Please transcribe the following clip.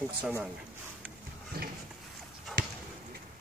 Функционально.